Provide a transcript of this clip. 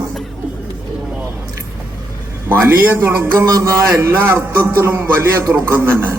വലിയ തുടക്കം എന്ന് പറഞ്ഞാൽ എല്ലാ അർത്ഥത്തിലും വലിയ തുടക്കം തന്നെ.